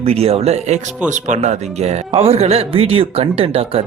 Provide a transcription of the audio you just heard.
மீடியாவில் எக்ஸ்போஸ் பண்ணாதீங்க. அவர்களை வீடியோ கண்டென்ட் ஆக்காதீங்க.